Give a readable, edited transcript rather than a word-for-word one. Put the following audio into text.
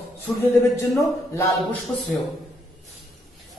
সূর্যদেবের জন্য লাল পুষ্প শ্রেয়।